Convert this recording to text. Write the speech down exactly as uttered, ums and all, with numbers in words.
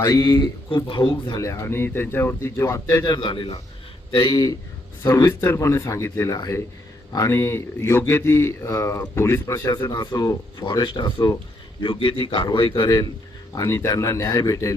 आई खूप भावूक झाल्या आणि त्यांच्यावरती जो अत्याचार झालेला त्याही सविस्तरपणे सांगितलेला आहे आणि योग्य ती अ, पोलीस प्रशासन असो, फॉरेस्ट असो, योग्य ती कारवाई करेल आणि त्यांना न्याय भेटेल.